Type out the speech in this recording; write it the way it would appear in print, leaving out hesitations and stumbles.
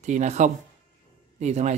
Thì là 0. Thì thằng này.